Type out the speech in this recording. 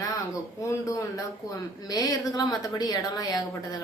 அங்கே கூண்டும் இல்லை, மேயறதுக்கெல்லாம் மற்றபடி இடம்லாம் ஏகப்பட்டது.